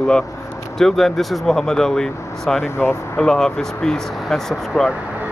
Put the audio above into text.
Till then, this is Muhammad Ali signing off. Allah Hafiz, peace, and subscribe.